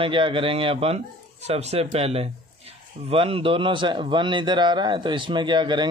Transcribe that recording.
क्या करेंगे अपन, सबसे पहले वन दोनों से वन इधर आ रहा है तो इसमें क्या करेंगे।